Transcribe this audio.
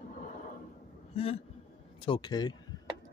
It's okay.